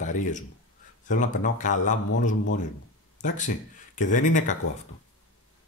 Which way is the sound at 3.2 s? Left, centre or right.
Left.